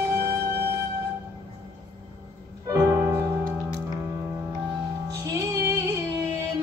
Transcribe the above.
Kim?